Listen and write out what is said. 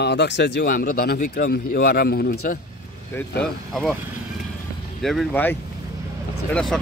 अध्यक्षज्यू हाम्रो धनविक्रम युवाराम हुनुहुन्छ। त्यही त, अब डेभिड भाइ एउटा।